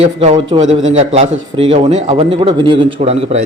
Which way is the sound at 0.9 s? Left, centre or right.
Right.